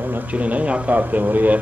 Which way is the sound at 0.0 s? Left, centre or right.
Right.